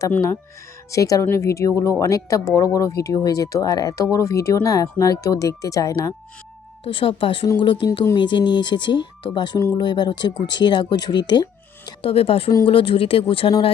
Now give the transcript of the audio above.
না, সেই কারণে ভিডিওগুলো অনেকটা বড় বড় ভিডিও হয়ে যেত। আর এত বড় ভিডিও না এখন আর কেউ দেখতে চায় না। তো সব বাসনগুলো কিন্তু মেজে নিয়ে এসেছি। তো বাসনগুলো এবার হচ্ছে গুছিয়ে রাখবো ঝুড়িতে। তবে বাসনগুলো ঝুড়িতে গুছানোর